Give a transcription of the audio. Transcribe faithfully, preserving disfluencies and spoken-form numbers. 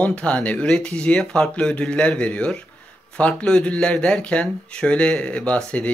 on tane üreticiye farklı ödüller veriyor. Farklı ödüller derken şöyle bahsedeyim.